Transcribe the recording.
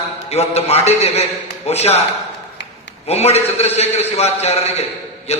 ಇವತ್ತು ಮಾಡಿದ್ದೇವೆ. ಬಹುಶಃ ಮುಮ್ಮಡಿ ಚಂದ್ರಶೇಖರ ಶಿವಾಚಾರ್ಯರಿಗೆ.